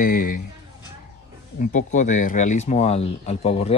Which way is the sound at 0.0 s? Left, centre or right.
Left.